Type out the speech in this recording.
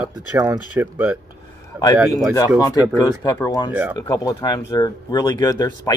Not the challenge chip, but I've eaten the haunted ghost pepper ones a couple of times. They're really good. They're spicy.